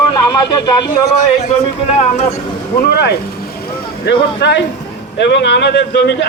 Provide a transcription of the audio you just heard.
আমাদের দাবি হলো এই জমিগুলো আমরা পুনরায় রেকর্ড চাই এবং আমাদের জমি।